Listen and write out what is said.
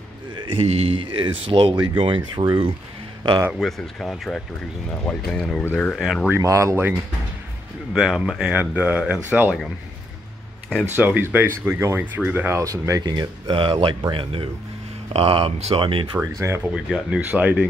He is slowly going through with his contractor who's in that white van over there and remodeling them and selling them. And so he's basically going through the house and making it like brand new. So, I mean, for example, we've got new siding.